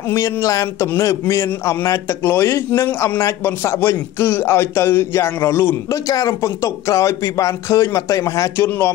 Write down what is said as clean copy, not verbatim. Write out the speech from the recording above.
មានឡានទំនើបមានអំណាចទឹកលុយនិងអំណាចបុណ្យស័ក្តិវិញគឺឲ្យទៅយ៉ាងរលូនដោយការរំពឹងទុកក្រោយពីបានឃើញមតិមហាជននាំ។